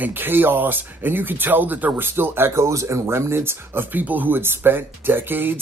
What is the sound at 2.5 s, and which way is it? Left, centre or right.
Speech, right.